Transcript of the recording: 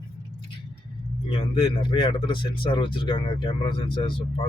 இங்கே வந்து நிறைய இடத்துல சென்சார் வச்சுருக்காங்க, கேமரா சென்சார்ஸ்.